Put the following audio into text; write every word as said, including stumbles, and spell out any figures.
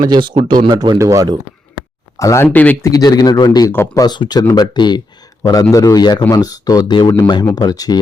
చేసుకుంటూ ఉన్నటువంటి వాడు. అలాంటి వ్యక్తికి జరిగినటువంటి గొప్ప సూచనను బట్టి వారందరూ ఏకమనసుతో దేవుణ్ణి మహిమపరిచి.